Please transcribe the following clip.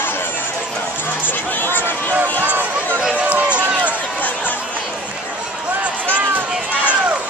She needs to play one way.